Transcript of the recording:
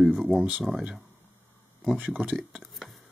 At one side. Once you've got it.